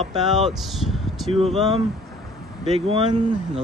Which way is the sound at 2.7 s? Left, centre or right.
Centre.